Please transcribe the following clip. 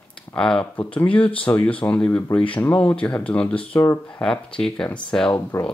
I put to mute, so use only vibration mode. You have do not disturb, haptic and cell.